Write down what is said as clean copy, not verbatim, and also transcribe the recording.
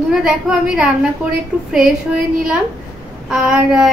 বন্ধুরা দেখো, আমি রান্না করে একটু ফ্রেশ হয়ে নিলাম। আর